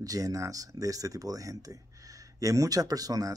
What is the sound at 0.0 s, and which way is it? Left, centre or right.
Speech, right.